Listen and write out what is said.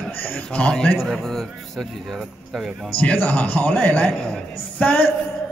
好，来，不是手举起来代表官方。茄子哈，好嘞，来，三。